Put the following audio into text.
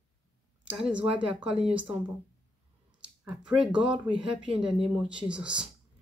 That is why they are calling you stubborn. I pray God will help you in the name of Jesus.